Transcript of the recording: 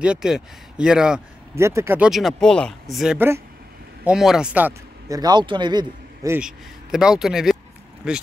Dijete, jer dijete kad dođe na pola zebre, on mora stat, jer ga auto ne vidi, vidiš, tebe auto ne vidi, vidiš.